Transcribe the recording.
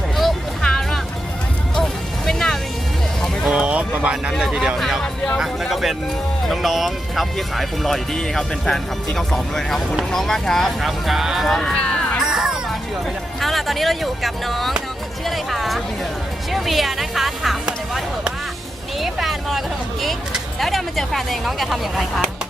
โอ้อุทานว่า โอ้ไม่น่าเป็นอย่างนี้เลย โอ้ประมาณนั้นเลยทีเดียวนะครับอ่ะนั่นก็เป็นน้องๆครับที่ขายโคมลอยอยู่ที่นี่ครับเป็นแฟนคลับที่92ด้วยนะครับขอบคุณน้องๆมากครับ ครับครับ เอาล่ะตอนนี้เราอยู่กับน้องน้องชื่ออะไรคะ ชื่อเบียร์นะคะ ถามก่อนเลยว่าถ้าเกิดว่านี้แฟนมาลอยกระทงกับกิ๊กแล้วเดี๋ยวมาเจอแฟนตัวเองน้องจะทำอย่างไรคะ